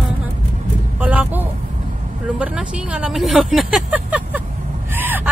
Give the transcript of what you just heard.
Kalau aku belum pernah sih ngalamin nggak pernah.